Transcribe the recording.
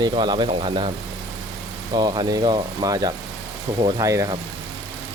นี่ก็รับไปสองคันนะครับ ก็คันนี้ก็มาจากสุโขทัยนะครับ